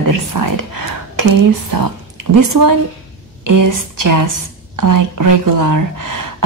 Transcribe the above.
Other side. Okay, so this one is just like regular.